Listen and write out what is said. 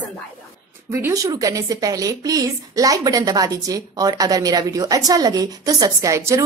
पसंद आएगा। वीडियो शुरू करने से पहले please like button दबा दीजिए और अगर मेरा वीडियो अच्छा लगे तो सब्सक्राइब जरूर।